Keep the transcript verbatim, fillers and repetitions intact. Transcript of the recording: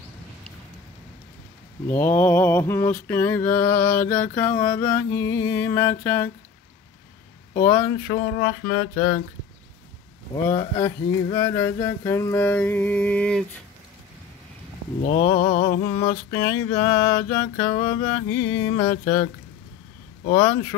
اللهم اسق عبادك وبهيمتك وانشر رحمتك وأحي بلدك الميت. اللهم اسق عبادك وبهيمتك وانشر.